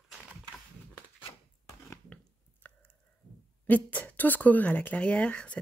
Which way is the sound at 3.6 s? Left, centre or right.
Left.